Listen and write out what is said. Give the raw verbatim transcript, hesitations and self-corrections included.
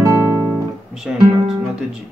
می‌شه این نوت، نوت G.